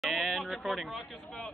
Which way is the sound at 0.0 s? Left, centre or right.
Centre.